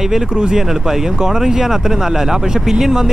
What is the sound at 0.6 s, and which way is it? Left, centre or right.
Speech, centre.